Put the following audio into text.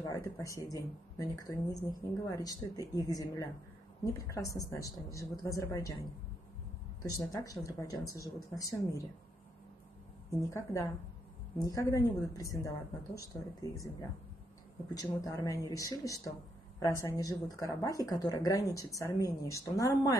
И по сей день. Но никто из них не говорит, что это их земля. Они прекрасно знают, что они живут в Азербайджане. Точно так же азербайджанцы живут во всем мире. И никогда, никогда не будут претендовать на то, что это их земля. Но почему-то армяне решили, что раз они живут в Карабахе, который граничит с Арменией, что нормально.